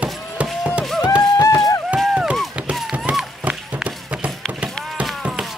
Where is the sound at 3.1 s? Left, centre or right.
Centre.